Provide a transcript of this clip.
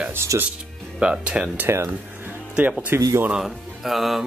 Yeah, it's just about 10:10. The Apple TV going on.